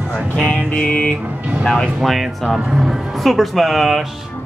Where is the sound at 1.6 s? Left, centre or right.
Centre.